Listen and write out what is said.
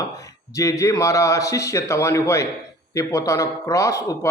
જે જે મારા શિષ્ય થવાની હોય તે પોતાનો ક્રોસ ઉપર.